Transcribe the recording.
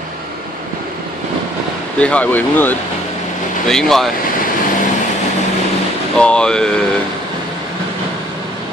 Det er Highway 101 med en vej. Og